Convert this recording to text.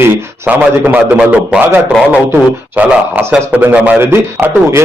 సామాజిక మాధ్యమాల్లో బాగా ట్రాల్ అవుతూ చాలా హాస్యాస్పదంగా మారింది. అటు.